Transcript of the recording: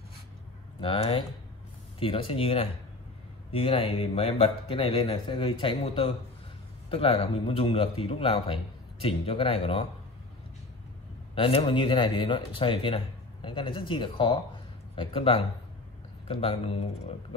Đấy, thì nó sẽ như thế này. Như thế này thì mà em bật cái này lên là sẽ gây cháy motor. Tức là mình muốn dùng được thì lúc nào phải chỉnh cho cái này của nó. Đấy, nếu mà như thế này thì nó xoay về phía này. Đấy, cái này rất chi là khó, phải cân bằng.